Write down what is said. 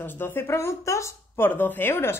Los 12 productos por 12 euros.